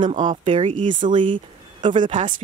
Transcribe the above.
Them off very easily. Over the past